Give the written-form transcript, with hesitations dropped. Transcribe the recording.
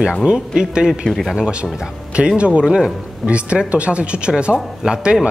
양이 1대1 비율이라는 것입니다. 개인적으로는 리스트레토 샷을 추출해서 라떼에